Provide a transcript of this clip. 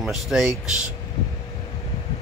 Mistakes.